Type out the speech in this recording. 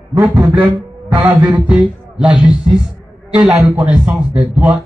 Nos problèmes dans la vérité, la justice et la reconnaissance des droits.